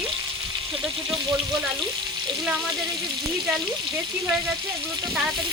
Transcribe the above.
ছোট ছোট গোল গোল আলু, এগুলো আমাদের এই যে বীজ আলু বেশি হয়ে গেছে, এগুলো তো তাড়াতাড়ি।